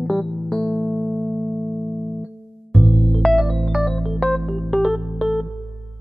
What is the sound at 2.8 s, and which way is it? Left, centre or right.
Music, centre.